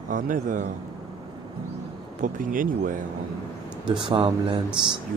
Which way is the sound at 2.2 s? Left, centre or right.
Right.